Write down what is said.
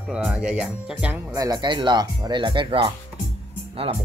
Là dày dặn chắc chắn. Đây là cái L và đây là cái R, nó là một.